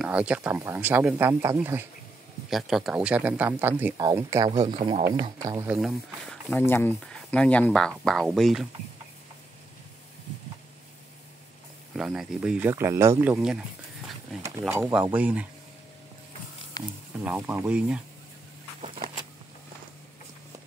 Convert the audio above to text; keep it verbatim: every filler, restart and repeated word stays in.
Ở chắc tầm khoảng sáu đến tám tấn thôi. Chắc cho cậu sáu đến tám tấn thì ổn, cao hơn không ổn đâu, cao hơn nó nó nhanh nó nhanh bào bào bi lắm. Loại này thì bi rất là lớn luôn nha nè. Đây, cái lỗ vào bi này. Đây, cái lỗ vào bi nhá.